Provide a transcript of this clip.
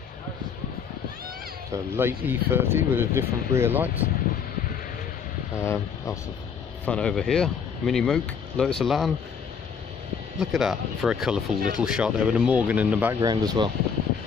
So late E30 with a different rear light. Lots of fun over here. Mini Moke, Lotus Elan. Look at that for a colourful little shot there with a Morgan in the background as well.